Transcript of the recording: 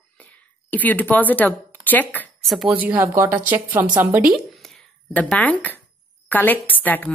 If you deposit a check, suppose you have got a check from somebody, the bank collects that